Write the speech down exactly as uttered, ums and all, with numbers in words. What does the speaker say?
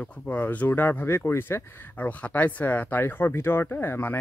খুব জোৰদাৰভাৱেই কৰিছে আৰু সাতাইছ তাৰিখৰ ভিতৰতে মানে।